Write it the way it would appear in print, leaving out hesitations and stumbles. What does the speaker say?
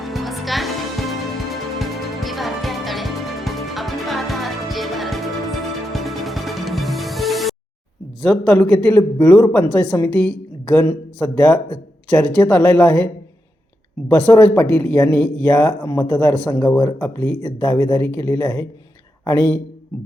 नमस्कार, मी भारती हाताळे. आपण पाहत आहात जय भारत न्यूज. जत तालुक्यातील बिळूर पंचायत समिती गण सध्या चर्चेत आलेला आहे. बसवराज पाटील यांनी या मतदारसंघावर आपली दावेदारी केलेली आहे आणि.